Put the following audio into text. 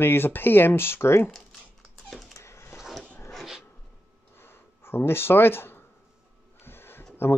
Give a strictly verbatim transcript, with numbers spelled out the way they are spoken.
Going to use a P M screw from this side, and we're